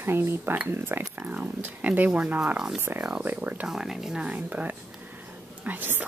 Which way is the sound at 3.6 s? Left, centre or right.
Centre.